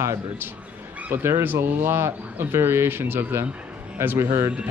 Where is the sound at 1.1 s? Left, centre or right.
Right.